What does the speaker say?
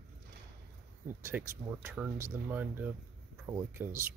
It takes more turns than mine did, probably because